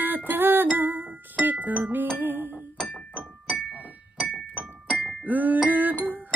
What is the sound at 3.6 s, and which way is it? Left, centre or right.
Music, right.